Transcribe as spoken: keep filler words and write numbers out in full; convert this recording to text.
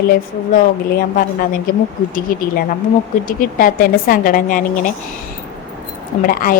Life വ്ളോഗിൽ ഞാൻ പറഞ്ഞിട്ടുണ്ടായിരുന്നു എനിക്ക് മുക്കുറ്റി കിട്ടിയില്ല. അപ്പോൾ മുക്കുറ്റി കിട്ടാത്തതിന്റെ സങ്കടം ഞാനിങ്ങനെ നമ്മുടെ.